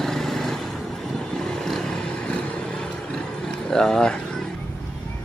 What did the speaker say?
Rồi.